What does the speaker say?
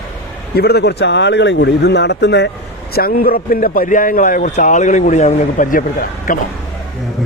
ഇവിടുത്തെ കുറച്ച് ആളുകളെയും കൂടി, ഇത് നടത്തുന്ന ചങ്കുറപ്പിന്റെ പര്യായങ്ങളായ കുറച്ച് ആളുകളെയും കൂടി ഞാൻ നിങ്ങൾക്ക് പരിചയപ്പെടുത്താം. കമോ.